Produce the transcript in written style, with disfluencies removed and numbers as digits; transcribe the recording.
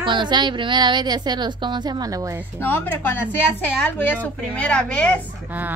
Cuando sea mi primera vez de hacerlos, ¿cómo se llama? Le voy a decir. No, hombre, cuando se hace algo ya es su primera vez. Ah.